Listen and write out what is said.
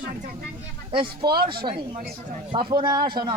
স্পর্শনে পাপনাশন।